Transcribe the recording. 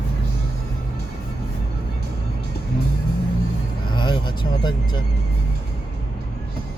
아유, 화창하다 진짜.